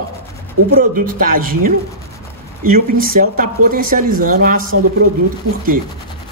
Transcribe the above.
O produto está agindo e o pincel está potencializando a ação do produto, por quê?